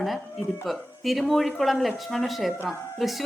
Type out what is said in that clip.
ഇരിപ്പ്. തിരുമൂഴിക്കുളം ലക്ഷ്മണ ക്ഷേത്രം. തൃശൂർ.